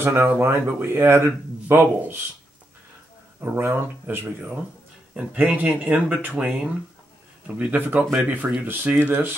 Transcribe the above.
An outline, but we added bubbles around as we go, and painting in between. It'll be difficult maybe for you to see this.